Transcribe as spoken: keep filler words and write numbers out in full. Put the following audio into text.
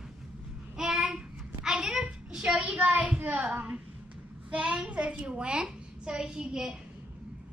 And I didn't show you guys the um, things if you win. So if you get.